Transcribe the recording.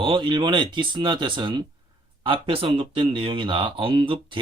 1번의 this나 that은 앞에서 언급된 내용이나 언급